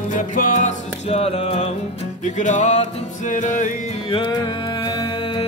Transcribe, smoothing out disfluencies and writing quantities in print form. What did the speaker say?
या पास चला हूँ, इकरार तुमसे नहीं है।